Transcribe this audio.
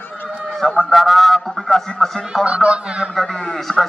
Sementara publikasi mesin kordon ini menjadi.